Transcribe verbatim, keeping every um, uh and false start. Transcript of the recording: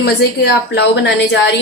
मज़े के आप पुलाव बनाने जा रही हूँ।